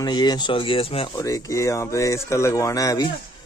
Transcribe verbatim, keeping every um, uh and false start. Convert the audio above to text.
हमने ये इंस्टॉल किया इसमें, और एक ये यहाँ पे इसका लगवाना है अभी।